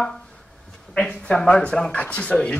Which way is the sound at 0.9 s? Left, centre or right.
Centre.